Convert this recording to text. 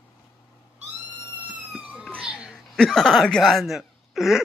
Oh, God, no.